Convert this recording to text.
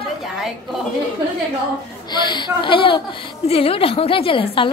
Ntxim hlub dhau koj cia li xav.